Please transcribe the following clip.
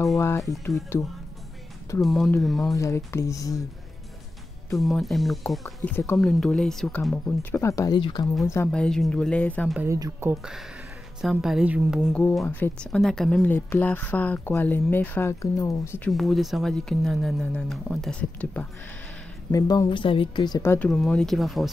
Et tout et tout. Tout le monde le mange avec plaisir. Tout le monde aime le coq. Et c'est comme le ndolé ici au Cameroun. Tu peux pas parler du Cameroun sans parler du ndolé, sans parler du coq, sans parler du mbongo. En fait, on a quand même les plats phares, quoi, les mets phares que non. Si tu boudes ça, on va dire que non, non, non, non, non, on t'accepte pas. Mais bon, vous savez que c'est pas tout le monde qui va forcément.